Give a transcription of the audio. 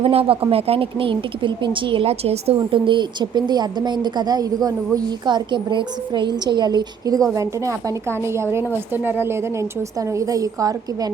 ఒక మెకానిక్ ని ఇంటికి పిలిపించి ఇలా చేస్తూ ఉంటుంది. చెప్పింది అర్థమైంది కదా, ఇదిగో నువ్వు ఈ కారుకే బ్రేక్స్ ఫెయిల్ చేయాలి, ఇదిగో వెంటనే ఆ పని కానీ ఎవరైనా వస్తున్నారా లేదా నేను చూస్తాను, ఇదో ఈ కారుకి.